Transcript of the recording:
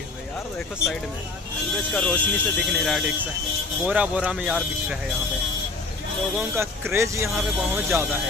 यार देखो साइड में सूरज का रोशनी से दिख नहीं रहा है ठीक से, बोरा बोरा में यार बिक रहा है यहाँ पे। लोगों का क्रेज यहाँ पे बहुत ज़्यादा है।